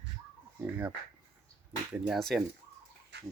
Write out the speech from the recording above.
นี่ครับ นี่เป็นยาเส้น